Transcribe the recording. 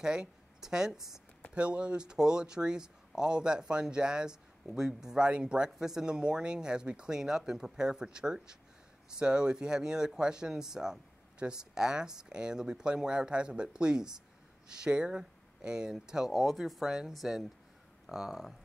Okay? Tents, pillows, toiletries, all of that fun jazz. We'll be providing breakfast in the morning as we clean up and prepare for church. So if you have any other questions, just ask, and there'll be plenty more advertisement. But please share and tell all of your friends and